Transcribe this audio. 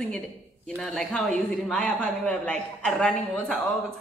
It, you know, like how I use it in my apartment where I have like running water all the time.